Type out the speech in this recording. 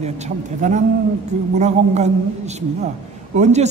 참 대단한 그 문화공간이십니다. 언제